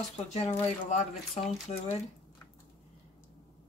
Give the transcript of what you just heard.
Will generate a lot of its own fluid.